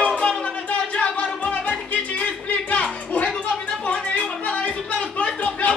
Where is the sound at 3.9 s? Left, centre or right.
Left.